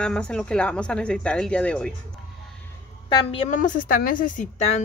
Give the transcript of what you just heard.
Más en lo que la vamos a necesitar el día de hoy. También vamos a estar necesitando